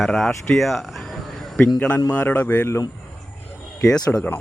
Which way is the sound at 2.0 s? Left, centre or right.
Left.